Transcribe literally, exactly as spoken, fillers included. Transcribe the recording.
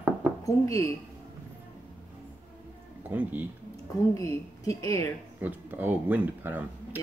공기. 공기. 공기. The air. What's oh wind, 바람.